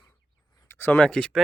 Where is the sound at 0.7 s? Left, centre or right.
Left.